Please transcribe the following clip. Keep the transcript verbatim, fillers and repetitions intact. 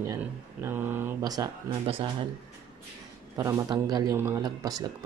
Yan, ng basa na basahan para matanggal yung mga lagpas-lagpas.